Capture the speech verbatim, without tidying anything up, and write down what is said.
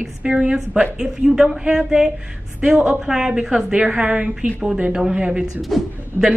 Experience, but if you don't have that, still apply because they're hiring people that don't have it too. The